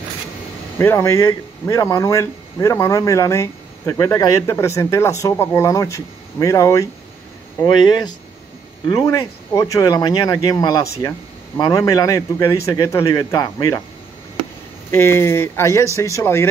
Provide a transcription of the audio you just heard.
Mira, Miguel, mira Manuel Milanés. Recuerda que ayer te presenté la sopa por la noche. Mira hoy. Hoy es lunes 8 de la mañana aquí en Malasia. Manuel Milanés, tú que dices que esto es libertad. Mira, ayer se hizo la directa.